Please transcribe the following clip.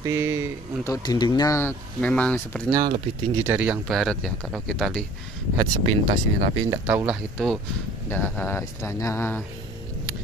Tapi untuk dindingnya memang sepertinya lebih tinggi dari yang barat ya kalau kita lihat sepintas ini, tapi tidak tahulah itu, tidak istilahnya.